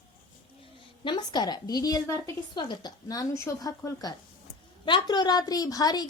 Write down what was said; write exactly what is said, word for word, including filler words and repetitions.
ನಮಸ್ಕಾರ, ಡಿಡಿಎಲ್ ವಾರ್ತೆಗೆ ಸ್ವಾಗತ. ನಾನು ಶೋಭಾ ಕೋಲ್ಕರ್. ರಾತ್ರೋರಾತ್ರಿ ಭಾರಿ.